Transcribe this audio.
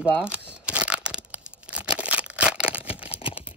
Box.